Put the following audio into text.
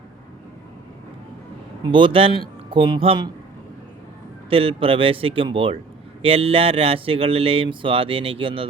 ബുധൻ കുംഭത്തിൽ പ്രവേശിക്കുമ്പോൾ എല്ലാ രാശികളിലെയും സ്വാധീനിക്കുന്നത്.